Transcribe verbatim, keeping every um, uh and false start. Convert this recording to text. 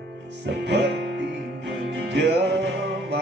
Seperti menjelma.